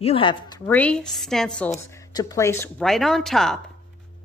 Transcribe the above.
You have 3 stencils to place right on top.